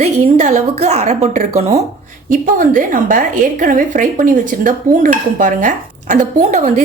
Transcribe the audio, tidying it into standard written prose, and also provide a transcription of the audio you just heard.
இந்த அளவுக்கு அரைப்பட்டிருக்கணும். இப்போ வந்து நம்ம ஏற்கனவே ஃப்ரை பண்ணி வச்சிருந்த பூண்டு இருக்கும் பாருங்க, அந்த பூண்டை வந்து